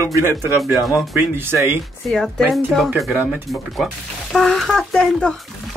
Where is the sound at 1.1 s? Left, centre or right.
Right.